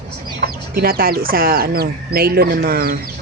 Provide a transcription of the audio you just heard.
Tinatali sa ano, nylon na.